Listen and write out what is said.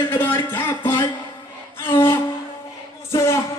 Nobody can fight. Oh, so.